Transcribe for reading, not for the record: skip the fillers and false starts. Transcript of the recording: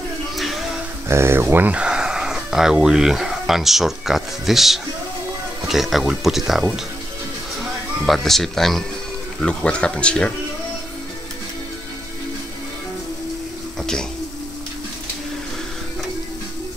When I will unshortcut this, okay, I will put it out, but at the same time, look what happens here. Okay.